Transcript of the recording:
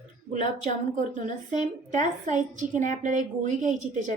गुलाबजामुन करतो ना, सेम त्याच साईजची की नाही आपल्याला एक गोळी घ्यायची त्याच्या.